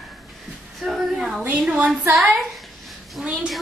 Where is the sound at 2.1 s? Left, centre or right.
Centre.